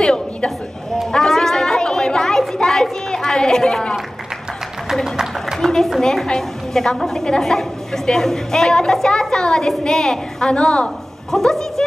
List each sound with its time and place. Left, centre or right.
0.0 s a sound: centre
5.1 s speech: centre
5.6 s a woman's voice: centre
11.3 s a woman's voice: centre